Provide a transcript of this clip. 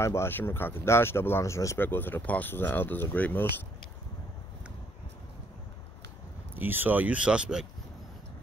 By Hashem Kakadash, double honors and respect goes to the apostles and elders of Great Most. Esau, you suspect.